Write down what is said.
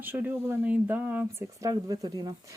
Наш улюблений, да, це екстракт бетуліна.